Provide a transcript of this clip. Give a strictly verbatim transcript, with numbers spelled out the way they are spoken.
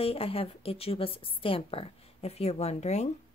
I have a Jubas stamper, if you're wondering.